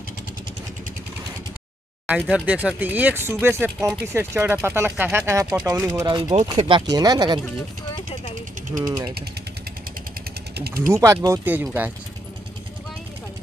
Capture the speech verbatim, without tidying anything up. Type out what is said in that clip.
इधर देख सकते हैं एक सुबह से पंपी सेट चल रहा है, पता ना कहाँ कहाँ पटौनी हो रहा है। बहुत खेत बाकी है ना नगन जी। हम्म धूप आज बहुत तेज उगा है।